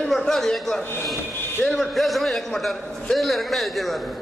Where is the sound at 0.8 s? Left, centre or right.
Left.